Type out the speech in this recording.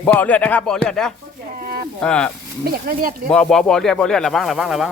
บ่เอาเลือดนะครับบ่เอาเลือดนะ ไม่อยากเลือด บ่เลือดบ่เลือดระวังระวังระวัง.